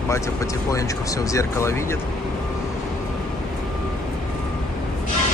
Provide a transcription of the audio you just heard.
Батя потихонечку все в зеркало видит.